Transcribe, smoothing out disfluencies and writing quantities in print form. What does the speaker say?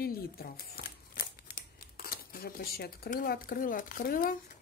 Уже почти открыла, открыла, открыла.